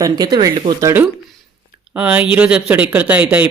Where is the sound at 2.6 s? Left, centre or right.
Right.